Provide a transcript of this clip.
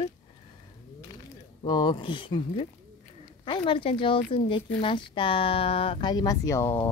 ウォーキング。はい、まるちゃん上手にできました。帰りますよ。